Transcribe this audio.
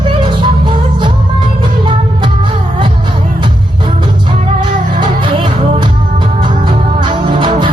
সকল তোমায় দিলাম তাই, তুমি ছাড়া কেহ নাই।